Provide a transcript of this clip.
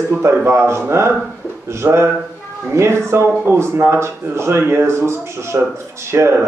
Tutaj ważne, że nie chcą uznać, że Jezus przyszedł w ciele.